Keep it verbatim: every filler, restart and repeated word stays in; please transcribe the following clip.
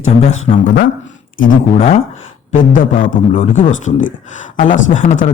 చంపేస్తున్నాం కదా, ఇది కూడా పెద్ద పాపంలోనికి వస్తుంది. అల్లాహ్ సుబ్హానహు.